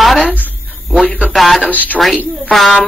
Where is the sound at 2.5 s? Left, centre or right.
Centre.